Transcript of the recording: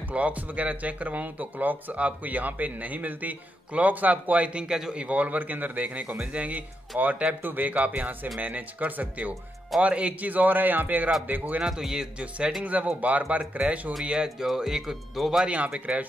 Clocks वगैरह check करवाऊं तो clocks आपको यहाँ पे नहीं मिलती। क्लॉक्स आपको I think है जो इवॉल्वर के अंदर देखने को मिल जाएंगी और tap to wake आप यहाँ से मैनेज कर सकते हो। और एक चीज़ और है, यहाँ पे अगर आप देखोगे ना तो ये जो सेटिंग्स है वो बार बार क्रैश हो रही है, जो एक दो बार यहाँ पे क्रैश।